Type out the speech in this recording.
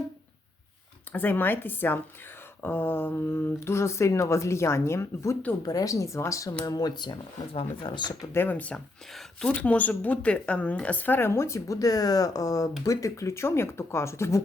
Займайтеся дуже сильно возлиянням, будьте обережні з вашими емоціями. Ми з вами зараз ще подивимося. Тут може бути сфера емоцій буде бити ключом, як то кажуть, або